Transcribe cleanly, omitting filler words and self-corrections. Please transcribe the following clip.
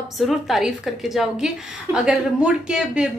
ज़रूर तारीफ़ करके जाओगी। अगर मुड़ के।